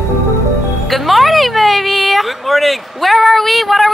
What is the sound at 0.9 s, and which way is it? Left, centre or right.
A woman's voice, centre.